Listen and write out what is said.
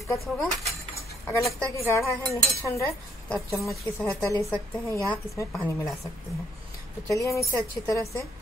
दिक्कत होगा। अगर लगता है कि गाढ़ा है, नहीं छन रहा है, तो आप चम्मच की सहायता ले सकते हैं या इसमें पानी मिला सकते हैं। तो चलिए हम इसे अच्छी तरह से।